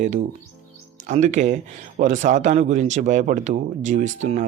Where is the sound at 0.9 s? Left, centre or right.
Right.